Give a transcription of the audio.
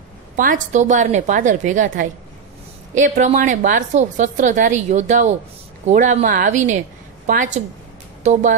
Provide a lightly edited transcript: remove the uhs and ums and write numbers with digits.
પાંચ તોબારને પાદર ભેગા થાય. એ પ્રમાણે 1200 શસ્ત્રધારી યોદ્ધાઓ ઘોડામાં આવીને પાંચ તોબા.